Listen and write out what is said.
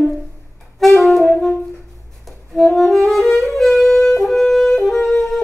(no speech)